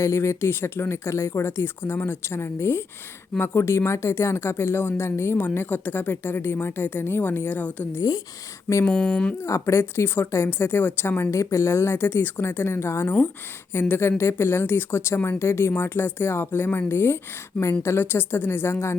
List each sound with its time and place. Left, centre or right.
0.0 s speech: left
5.5 s speech: left
8.9 s speech: centre
9.4 s speech: left
11.2 s speech: left